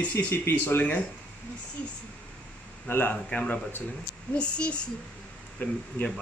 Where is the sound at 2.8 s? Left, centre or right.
Left.